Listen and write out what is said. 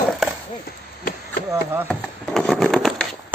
Ага.